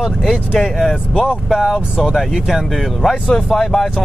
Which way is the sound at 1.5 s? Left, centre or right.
Centre.